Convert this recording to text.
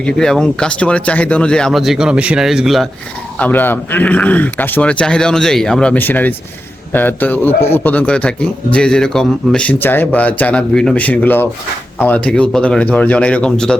বিক্রি করি এবং কাস্টমারের চাহিদা অনুযায়ী আমরা যে কোনো মেশিনারিজগুলো আমরা কাস্টমারের চাহিদা অনুযায়ী আমরা মেশিনারিজ তো উৎপাদন করে থাকি। যে যেরকম মেশিন চায় বা চায়না বিভিন্ন মেশিনগুলো আমাদের থেকে উৎপাদন করে নিতে পারে। যেমন এরকম জুতা।